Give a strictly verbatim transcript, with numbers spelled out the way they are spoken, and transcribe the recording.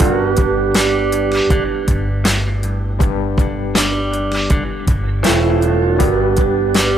(no speech)